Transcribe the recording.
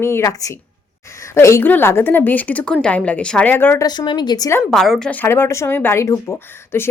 রাখছি। তো এইগুলো লাগাতে না বেশ কিছুক্ষণ টাইম লাগে। 11:30টার সময় আমি গেছিলাম, 12টা 12:30টার সময় আমি বাড়ি ঢুকবো। তো।